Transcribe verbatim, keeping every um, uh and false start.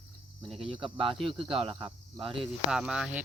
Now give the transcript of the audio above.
วันนี้ก็อยู่กับบ่าวทิวคือเก่าล่ะครับบ่าวทิวสิพามาเฮ็ด